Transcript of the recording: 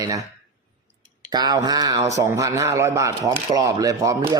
นะ95เอา2,500 บาทพร้อมกรอบเลยพร้อมเรียบ